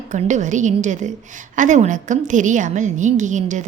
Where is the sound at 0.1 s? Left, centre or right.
Right.